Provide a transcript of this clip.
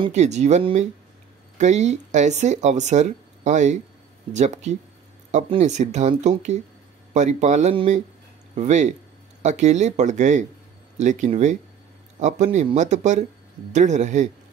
उनके जीवन में कई ऐसे अवसर आए जबकि अपने सिद्धांतों के परिपालन में वे अकेले पड़ गए, लेकिन वे अपने मत पर दृढ़ रहे।